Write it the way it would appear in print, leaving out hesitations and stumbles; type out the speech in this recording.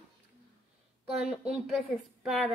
Con un pez espada.